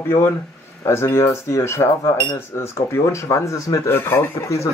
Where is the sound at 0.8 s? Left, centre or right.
Left.